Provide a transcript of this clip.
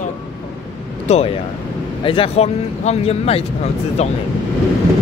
对呀，哎，在荒烟麦草之中哎。